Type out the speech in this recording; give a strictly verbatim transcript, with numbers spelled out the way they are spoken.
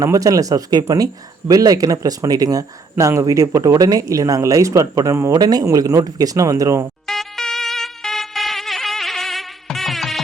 நம்ம சேனலை சப்ஸ்கிரைப் பண்ணி பெல் ஐக்கனை ப்ரெஸ் பண்ணிவிடுங்க. நாங்கள் வீடியோ போட்ட உடனே, இல்லை நாங்கள் லைவ் ஸ்டார்ட் பண்ண உடனே உங்களுக்கு நோட்டிஃபிகேஷனாக வந்துடும்.